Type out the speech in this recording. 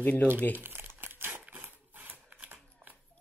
Luging-lugi.